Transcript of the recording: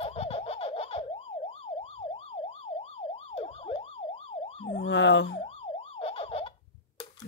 Well.